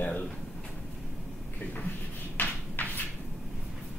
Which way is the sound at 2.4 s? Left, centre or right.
Left.